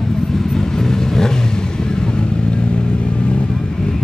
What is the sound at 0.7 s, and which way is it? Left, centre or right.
Vehicle, centre.